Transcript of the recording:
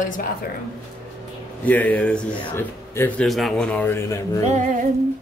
Bathroom. Yeah, this is if there's not one already in that room. Then.